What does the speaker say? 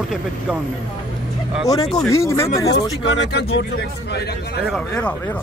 Որտեղ պետք է կանգնեմ։ Օրենքով 5 մետր ես Ոստիկանական գործողություն։ Եղավ, եղավ, եղավ։